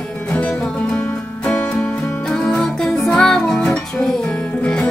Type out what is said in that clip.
No more. No, 'cause I won't dream.